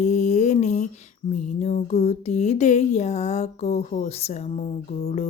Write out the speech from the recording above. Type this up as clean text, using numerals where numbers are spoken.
ಮಿನುಗುತ್ತಿದೆ ಯಾಕೋ ಹೊಸ ಮುಗುಳು.